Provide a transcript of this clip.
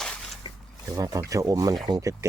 แต่ว่าผักชะอมมันคงจะแก่